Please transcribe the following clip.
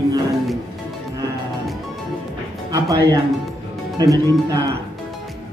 Dengan apa yang pemerintah.